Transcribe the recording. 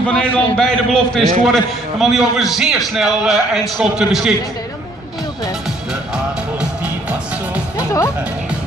Van Nederland bij de belofte is geworden. Een man die over zeer snel eindschot beschikt. De avond die was zo Ja, toch?